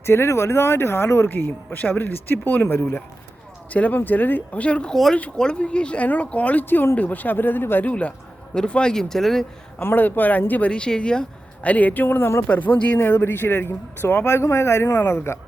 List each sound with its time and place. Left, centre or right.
0.0 s speech: left
1.3 s speech: left
7.9 s a man's voice: centre
9.8 s speech: left
10.7 s speech: centre; by 12.5 s left
12.5 s speech: left